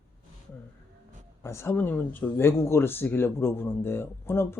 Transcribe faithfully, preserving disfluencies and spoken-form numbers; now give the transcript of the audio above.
아, 사모님은 저 외국어를 쓰길래 물어보는데 호남.